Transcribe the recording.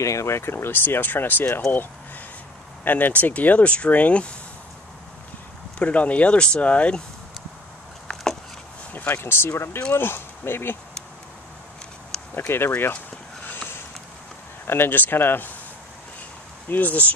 Getting in the way, I couldn't really see. I was trying to see that hole. And then take the other string, put it on the other side. If I can see what I'm doing, maybe. Okay, there we go. And then just kind of use this.